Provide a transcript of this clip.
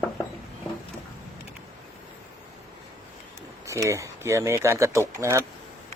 โอเค เกียร์มีการกระตุกนะครับ